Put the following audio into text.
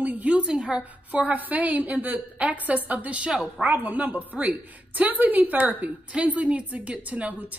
Using her for her fame and the access of the show. Problem number 3, Tinsley needs therapy. Tinsley needs to get to know who